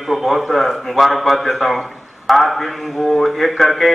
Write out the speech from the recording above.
को बहुत मुबारकबाद देता हूँ। रात दिन वो एक करके।